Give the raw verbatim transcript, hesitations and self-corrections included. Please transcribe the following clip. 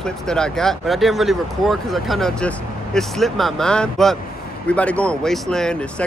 Clips that I got, but I didn't really record because I kind of just, it slipped my mind. But we about to go in Wasteland and second.